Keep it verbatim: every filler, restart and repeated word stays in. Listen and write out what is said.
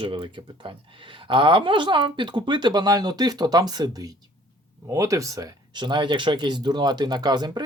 Велике питання. А можна підкупити банально тих, хто там сидить. От і все. Що навіть якщо якийсь дурнуватий наказ їм.